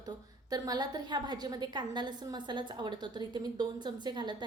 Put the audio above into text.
तर मला तर ह्या भाजीमध्ये कांदा लसूण मसालाच आवडतो, तर इथे मी 2 चमचे घालत आहे.